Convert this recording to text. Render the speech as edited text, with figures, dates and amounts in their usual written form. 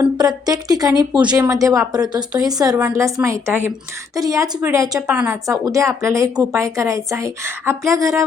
प्रत्येक ठिकाणी पूजेमध्ये वापरत असतो, हे सर्वांनाच माहीत आहे. तर याच विड्याच्या पानाचा उद्या आपल्याला एक उपाय करायचा आहे. आपल्या घरावर.